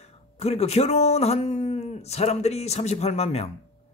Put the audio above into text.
그러니까 결혼한 사람들이 38만 명.